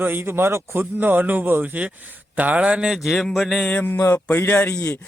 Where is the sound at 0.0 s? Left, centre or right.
Right.